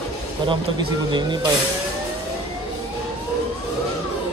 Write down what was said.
पर हम तो किसी को दे ही नहीं पाए।